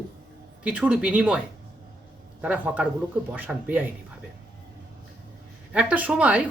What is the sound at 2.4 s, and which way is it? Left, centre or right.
Speech, centre.